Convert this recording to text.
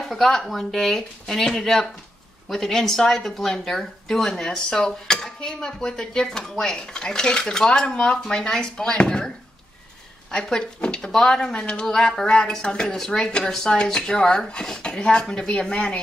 I forgot one day and ended up with it inside the blender doing this. So I came up with a different way. I take the bottom off my nice blender. I put the bottom and the little apparatus onto this regular sized jar. It happened to be a mayonnaise.